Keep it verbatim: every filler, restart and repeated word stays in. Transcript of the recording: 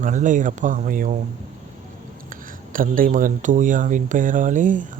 நல்ல இறப்பாக அமையும். தந்தை, மகன், தூய ஆவியின் பெயராலே.